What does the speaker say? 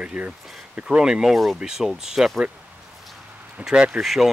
Right here. The Caroni mower will be sold separate. The tractor show